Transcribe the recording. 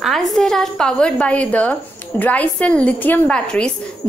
As they are powered by the dry cell lithium batteries,